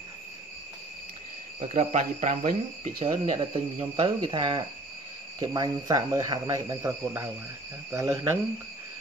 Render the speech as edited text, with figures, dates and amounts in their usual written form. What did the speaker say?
បើគ្រាប់5.5វិញ ពីច្រើនអ្នកដែលទិញពីខ្ញុំទៅ គេថាគេបាញ់សាកមើល50ម៉ែត្រ គេបាញ់ត្រូវគោលដៅ បាទតែលើសហ្នឹង។